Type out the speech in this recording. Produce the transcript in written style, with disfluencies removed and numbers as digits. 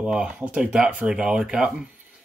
I'll take that for $1, Captain.